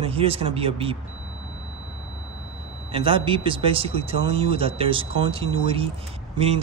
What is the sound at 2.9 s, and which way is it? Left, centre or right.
Speech, centre.